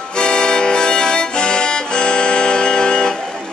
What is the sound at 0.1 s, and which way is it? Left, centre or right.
Accordion, left.